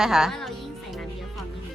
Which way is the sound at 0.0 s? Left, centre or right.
Centre.